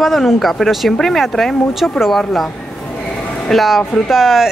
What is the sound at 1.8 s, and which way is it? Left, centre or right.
Speech, centre.